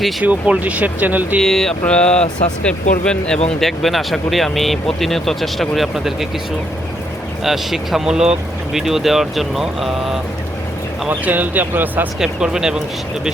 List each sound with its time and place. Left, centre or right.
0.2 s speech: right
1.4 s speech: centre
1.9 s speech: centre
3.6 s speech: centre
7.4 s speech: centre
11.1 s speech: right
12.2 s speech: centre